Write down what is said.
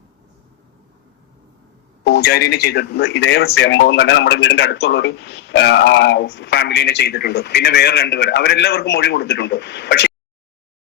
പൂജാരിനെ ചെയ്തിട്ടുണ്ട്. ഇതേ സംഭവം തന്നെ നമ്മുടെ വീടിന്റെ അടുത്തുള്ളൊരു ഫാമിലിനെ ചെയ്തിട്ടുണ്ട്. പിന്നെ വേറെ രണ്ടുപേർ, അവരെല്ലാവർക്കും മൊഴി കൊടുത്തിട്ടുണ്ട്. പക്ഷെ.